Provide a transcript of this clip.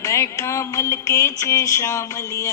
बैठा मलके छे शामलिया।